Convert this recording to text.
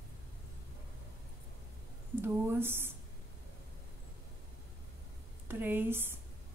Duas, três.